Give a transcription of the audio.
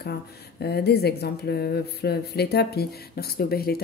هكا des exemples في les tapis، نغسلو به les.